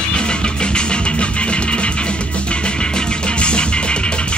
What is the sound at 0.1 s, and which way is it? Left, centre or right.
Music, left.